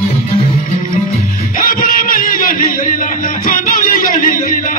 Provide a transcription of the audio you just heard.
Burama ye yali yali la, fantanw ye yali yali la.